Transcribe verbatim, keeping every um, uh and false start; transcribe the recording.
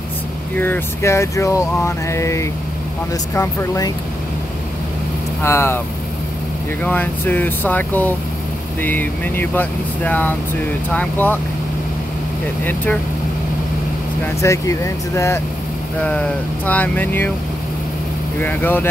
Your schedule on a on this ComfortLink. Um, you're going to cycle the menu buttons down to time clock. Hit enter. It's going to take you into that uh, time menu. You're going to go down.